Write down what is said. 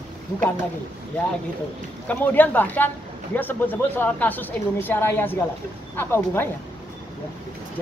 Bukan lagi, ya gitu. Kemudian bahkan dia sebut-sebut soal kasus Indonesia Raya segala. Apa hubungannya? Ya.